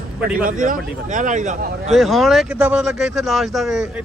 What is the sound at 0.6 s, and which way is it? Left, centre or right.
Speech, right.